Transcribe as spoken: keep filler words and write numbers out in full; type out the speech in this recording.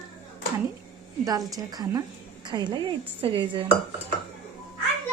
आणि दालचा खाना खायला यायचं सगळेजण.